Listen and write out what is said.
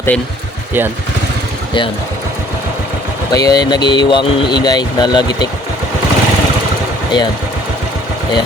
Natin. Ayan. Ayan. Kaya nag-iiwang ingay na lagitik. Ayan. Ayan.